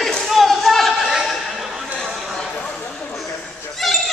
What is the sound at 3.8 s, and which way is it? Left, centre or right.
Goat, centre.